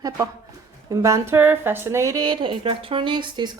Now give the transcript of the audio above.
해봐. Inventor, fascinated, electronics,